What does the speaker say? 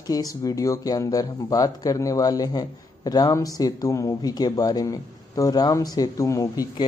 के इस वीडियो के अंदर हम बात करने वाले हैं राम सेतु मूवी के बारे में। तो राम सेतु मूवी।